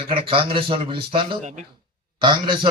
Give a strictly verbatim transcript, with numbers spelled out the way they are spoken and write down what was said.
ఇక్కడ కాంగ్రెస్ వాళ్ళు పిలుస్తాను, కాంగ్రెస్.